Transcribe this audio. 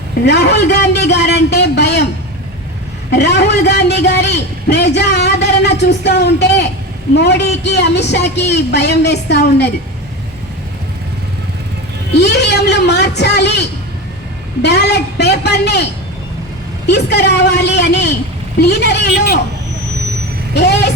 Rahul Gandhi guarantee భయం. రాహుల్ గాంధీ గారి ప్రజా ఆదరణ చూస్తూ ఉంటే మోడీకి, అమిత్ షాకి భయం వేస్తూ ఉన్నది. ఈవీఎంలు మార్చాలి, బ్యాలెట్ పేపర్ని తీసుకురావాలి అని ప్లీనరీలో.